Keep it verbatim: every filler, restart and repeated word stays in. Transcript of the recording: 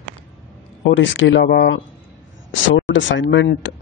और इसके अलावा सॉल्व्ड असाइनमेंट।